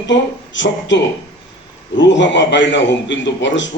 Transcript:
শক্ত। রুহামা বাইনাহুম, কিন্তু পরস্পর।